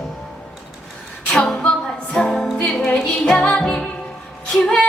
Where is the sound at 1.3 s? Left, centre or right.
Centre.